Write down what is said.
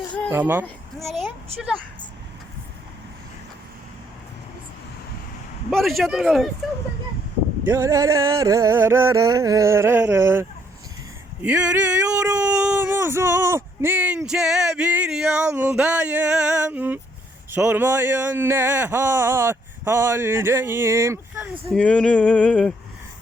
Tamam. Nereye? Şurada. Barış yatır bakalım. Yürüyorum uzun ince bir yoldayım. Sormayın ne haldeyim. Yürü.